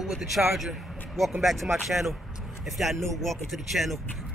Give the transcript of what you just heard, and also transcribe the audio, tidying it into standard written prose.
With the Charger. Welcome back to my channel. If y'all new, welcome to the channel.